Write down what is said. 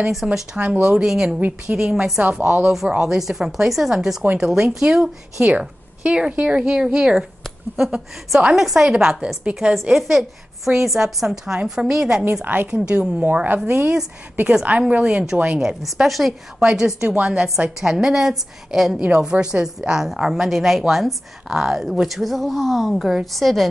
So much time loading and repeating myself all over all these different places. I'm just going to link you here, here, here, here, here. So I'm excited about this because if it frees up some time for me, that means I can do more of these because I'm really enjoying it, especially when I just do one that's like 10 minutes and, you know, versus our Monday night ones, which was a longer sit-in.